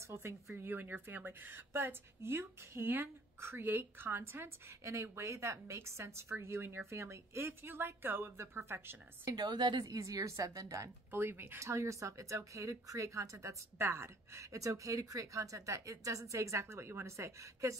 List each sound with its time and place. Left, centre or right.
0.1 s speech: right
0.6 s a woman's voice: right
9.3 s a woman's voice: right
11.1 s a woman's voice: right
11.6 s a woman's voice: right
13.7 s a woman's voice: right